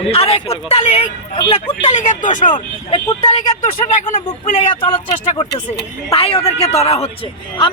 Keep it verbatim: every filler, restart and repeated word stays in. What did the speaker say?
আর এই কুত্তালিগ, এগুলো কুত্তালিগের দোষর, এই কুত্তালিগের দোষররা এখনো বুক ফুলাইয়া চলার চেষ্টা করতেছে, তাই ওদেরকে ধরা হচ্ছে।